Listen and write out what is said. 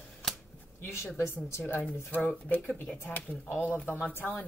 You should listen to and throw. They could be attacking all of them. I'm telling